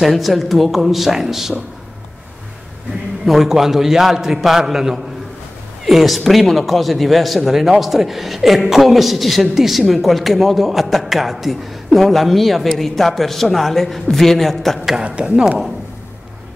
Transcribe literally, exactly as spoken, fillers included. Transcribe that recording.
Senza il tuo consenso. Noi quando gli altri parlano e esprimono cose diverse dalle nostre, è come se ci sentissimo in qualche modo attaccati. No? La mia verità personale viene attaccata. No.